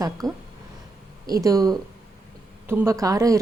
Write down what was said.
ಸಾಕು. ಇದು ತುಂಬ ಖಾರ.